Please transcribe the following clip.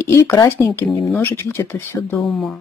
И красненьким немножечко это все до ума.